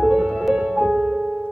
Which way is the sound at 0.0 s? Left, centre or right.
Centre.